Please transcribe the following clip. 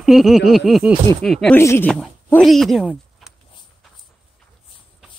What are you doing? What are you doing?